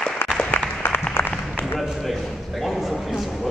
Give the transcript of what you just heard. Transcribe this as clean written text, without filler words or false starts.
Congratulations. Wonderful piece of work.